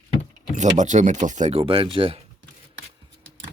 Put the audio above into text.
Zobaczymy, co z tego będzie.